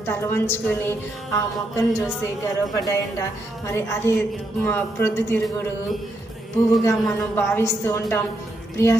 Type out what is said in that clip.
తల వంచుకొని ఆ మొక్కను చూసి గర్వపడ్డాయంట. మరి అదే ప్రొద్దుతిరుగుడు పువ్వుగా మనం భావిస్తూ ఉంటాం. ప్రియ.